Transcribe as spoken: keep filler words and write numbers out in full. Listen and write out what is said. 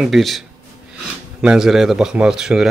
Bir mənzərəyə də baxmaq düşünürəm.